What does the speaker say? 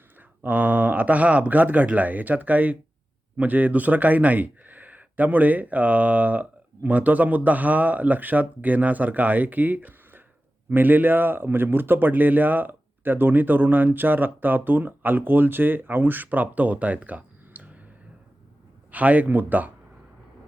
आता हा अपघात घडला आहे, ह्याच्यात काही म्हणजे दुसरं काही नाही. त्यामुळे महत्त्वाचा मुद्दा हा लक्षात घेण्यासारखा आहे की मेलेल्या म्हणजे मृत पडलेल्या त्या दोन्ही तरुणांच्या रक्तातून अल्कोहोलचे अंश प्राप्त होत आहेत का, हा एक मुद्दा.